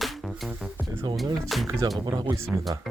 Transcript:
그래서 오늘 징크 작업을 하고 있습니다.